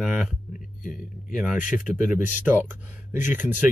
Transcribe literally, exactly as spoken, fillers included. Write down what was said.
uh, you know, shift a bit of his stock. As you can see,